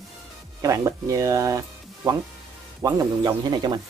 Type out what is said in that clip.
Các bạn bịt như quấn quấn vòng vòng vòng như thế này cho mình.